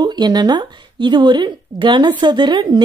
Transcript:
என்னன்னா இது ஒரு கனசதுர.